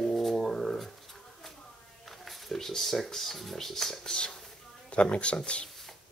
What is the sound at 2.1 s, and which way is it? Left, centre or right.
Speech, centre.